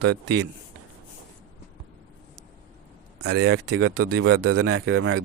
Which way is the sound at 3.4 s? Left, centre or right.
Right.